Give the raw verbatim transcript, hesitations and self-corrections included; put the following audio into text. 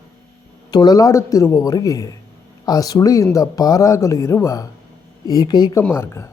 ತೊಳಲಾಡುತ್ತಿರುವವರಿಗೆ ಆ ಸುಳಿಯಿಂದ ಪಾರಾಗಲು ಇರುವ ಏಕೈಕ ಮಾರ್ಗ.